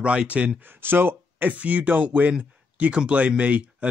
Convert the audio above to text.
Writing. So if you don't win, you can blame me.